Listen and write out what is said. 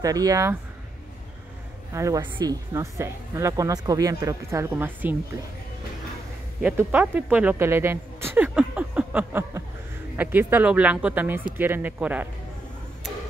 Gustaría algo así, no sé, no la conozco bien, pero quizá algo más simple. Y a tu papi, pues lo que le den. Aquí está lo blanco también si quieren decorar.